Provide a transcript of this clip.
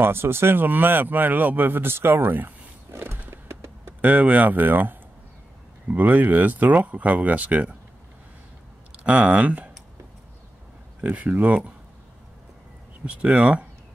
Right, so it seems I may have made a little bit of a discovery. Here we have here, I believe it is the rocker cover gasket. And if you look just here,